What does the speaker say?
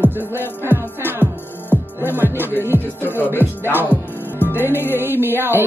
Just left Pound Town. Let my nigga, he just took a bitch down. That nigga eat me out.